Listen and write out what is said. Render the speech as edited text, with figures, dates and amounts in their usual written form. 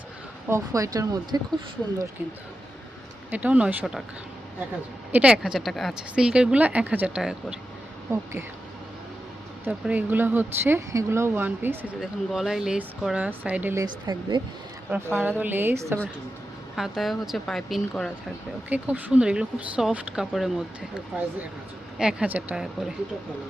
Of হোয়াইটের মধ্যে খুব সুন্দর কিন্তু। এটাও 900 টাকা। 1000। এটা 1000 টাকা। আচ্ছা, সিল্কেরগুলো 1000 টাকা করে। ওকে, তারপরে এগুলো হচ্ছে, এগুলো ওয়ান পিস। এই যে দেখুন, গলায় লেস করা, সাইডে লেস থাকবে, আবার ফাড়াতো লেস, তারপর হাতায় হচ্ছে পাইপিং করা থাকবে। ওকে, খুব সুন্দর এগুলো, খুব সফট কাপড়ের মধ্যে। প্রাইস 1000। 1000 টাকা করে। দুটো কালার।